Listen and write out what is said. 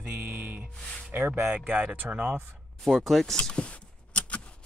The airbag guy to turn off. 4 clicks.